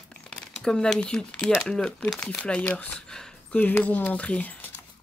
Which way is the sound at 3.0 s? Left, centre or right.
Centre.